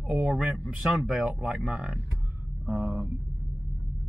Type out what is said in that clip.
Or rent from Sunbelt like mine.